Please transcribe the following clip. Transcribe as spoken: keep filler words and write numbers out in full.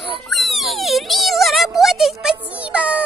Уи, Лила, работай, спасибо!